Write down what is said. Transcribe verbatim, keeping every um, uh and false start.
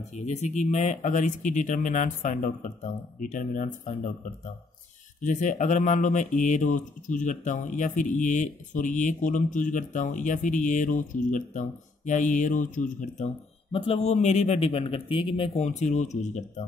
चाहिए। जैसे कि मैं अगर इसकी determinants find out करता हूँ determinants find out करता हूँ तो जैसे अगर मान लो मैं ये रो चूज करता हूँ या फिर ये सॉरी ये कॉलम चूज करता हूँ या फिर ये रो चूज करता हूँ या ये रो चूज करता हूँ, मतलब वो मेरी पर डिपेंड करती है कि मैं कौन सी रो चूज करता हूँ।